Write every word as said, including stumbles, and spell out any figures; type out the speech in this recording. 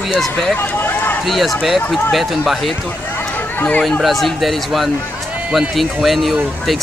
Years back, three years back with Beto and Barreto. You know, in Brazil there is one one thing when you take.